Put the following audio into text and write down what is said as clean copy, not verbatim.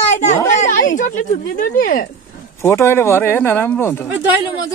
Photo अहिले भरे हेर्न राम्रो हुन्छ।